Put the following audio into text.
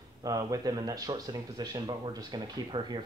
with them in that short sitting position, but we're just going to keep her here.